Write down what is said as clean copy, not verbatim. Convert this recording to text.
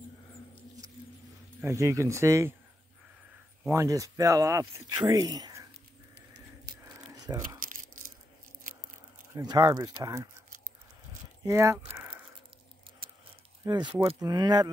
As you can see, one just fell off the tree. So it's harvest time. Yeah. This is what the nut